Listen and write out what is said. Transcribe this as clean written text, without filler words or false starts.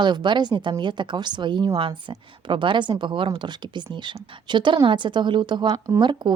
Але в березні там є також свої нюанси. Про березень поговоримо трошки пізніше. 14 лютого Меркурій.